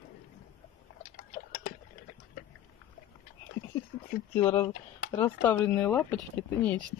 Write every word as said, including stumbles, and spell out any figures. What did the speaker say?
Эти расставленные лапочки, это нечто.